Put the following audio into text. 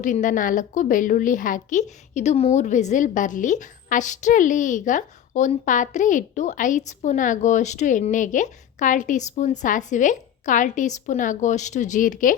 3ರಿಂದ 4 ಬೆಳ್ಳುಳ್ಳಿ ಹಾಕಿ ಇದು 3 ವಿಸಿಲ್ ಬರಲಿ. ಅಷ್ಟರಲ್ಲಿ ಈಗ ಒಂದು ಪಾತ್ರೆ ಇಟ್ಟು 5 ಸ್ಪೂನ್ ಆಗುವಷ್ಟು ಎಣ್ಣೆಗೆ 1/4 ಟೀ ಸ್ಪೂನ್ ಸಾಸಿವೆ, 1/4 ಟೀ ಸ್ಪೂನ್ ಆಗುವಷ್ಟು ಜೀರಿಗೆ.